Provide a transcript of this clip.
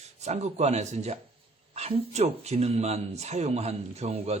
쌍극관에서 이제 한쪽 기능만 사용한 경우가.